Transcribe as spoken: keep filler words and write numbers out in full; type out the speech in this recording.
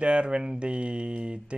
There when the